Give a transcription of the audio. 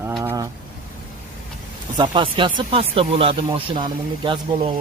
Zapaskasi pastda bo'ladi mashinani, bunga gaz balon.